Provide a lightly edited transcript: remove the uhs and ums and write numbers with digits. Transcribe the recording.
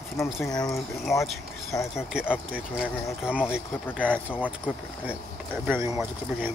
The number thing I haven't been watching besides I'll get updates whatever, because I'm only a Clipper guy, so I watch Clipper. I barely even watch a Clipper game.